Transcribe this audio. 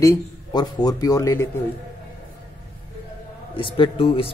और 4p और ले लेते हैं भाई, इस पे 2, इस।